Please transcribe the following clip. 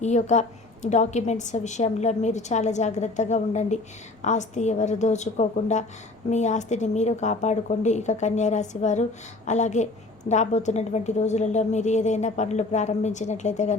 ఈ యొక్క డాక్యుమెంట్స్ విషయంలో మీరు చాలా జాగ్రత్తగా ఉండండి. ఆస్తి ఎవరు దోచుకోకుండా మీ ఆస్తిని మీరు కాపాడుకోండి. ఇక కన్యారాశి వారు అలాగే రాబోతున్నటువంటి రోజులలో మీరు ఏదైనా పనులు ప్రారంభించినట్లయితే.